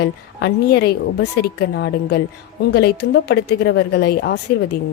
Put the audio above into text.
அந்நியரை உபசரிக்க நாடுங்கள். உங்களை துன்பப்படுத்துகிறவர்களை ஆசீர்வதியுங்கள்.